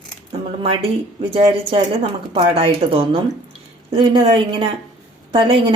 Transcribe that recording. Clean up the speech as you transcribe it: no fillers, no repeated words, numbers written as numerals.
നമ്മൾ മടി വിചാരിച്ചാൽ നമുക്ക് പാടായിട്ട് തോന്നും. ഇത് പിന്നെ ഇങ്ങനെ തല ഇങ്ങനെ.